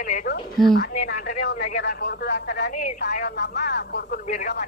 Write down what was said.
లేదు అని నేను అంటనే ఉన్నా కదా, కొడుకు చేస్తాడని సాయి వాళ్ళమ్మ కొడుకును బిరుగా.